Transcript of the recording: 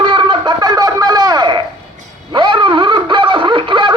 ನೀರನ್ನ ತಕೊಂಡೋದ್ಮೇಲೆ ಏನು ನಿರುದ್ಯೋಗ ಸೃಷ್ಟಿಯಾಗುತ್ತೆ.